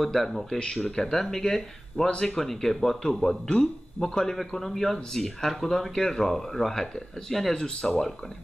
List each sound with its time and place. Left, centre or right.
0.0 s speech: centre
7.5 s speech: centre